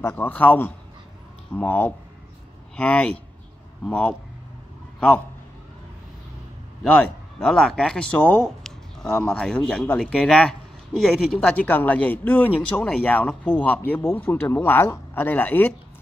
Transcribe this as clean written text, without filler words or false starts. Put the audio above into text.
Ta có 0, 1, 2, 1, 0. Rồi, đó là các cái số mà thầy hướng dẫn ta liệt kê ra. Như vậy thì chúng ta chỉ cần là gì? Đưa những số này vào nó phù hợp với bốn phương trình bốn ẩn. Ở đây là x.